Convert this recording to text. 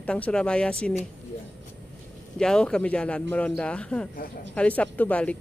Datang Surabaya sini. Jauh kami jalan meronda. Hari Sabtu balik.